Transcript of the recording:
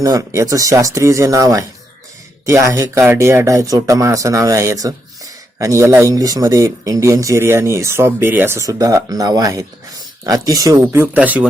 याचं शास्त्रीय जे नाव आहे ते आहे कार्डिया डायचोटमा असं नाव आहे याचं आणि याला इंग्लिशमध्ये इंडियन चेरी आणि सॉफ्टबेरी असं सुद्धा नाव आहेत. अतिशय उपयुक्त अशी.